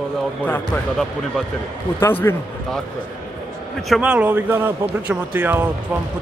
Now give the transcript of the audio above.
Da odmorim, da napunim bateriju. U tazbinu. Tako je. Mi ćemo malo ovih dana popričamo ti ja o tvom.